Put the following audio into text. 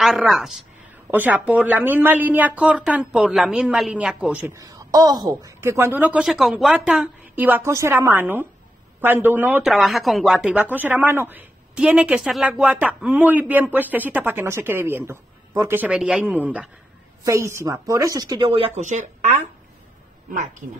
A ras. O sea, por la misma línea cortan, por la misma línea cosen. Ojo, que cuando uno cose con guata y va a coser a mano, cuando uno trabaja con guata y va a coser a mano, tiene que estar la guata muy bien puestecita para que no se quede viendo, porque se vería inmunda, feísima. Por eso es que yo voy a coser a máquina.